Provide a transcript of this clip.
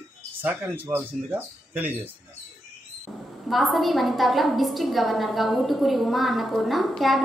సహకరించవలసిందిగా తెలియజేస్తున్నారు. Vasavi Vanitha club district గవర్నర్గా ఊటుకూరి ఉమా అన్నపూర్ణ.